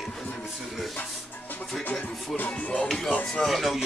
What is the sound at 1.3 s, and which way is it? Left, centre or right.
Music, left.